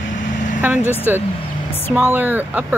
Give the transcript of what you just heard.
Kind of just a smaller upper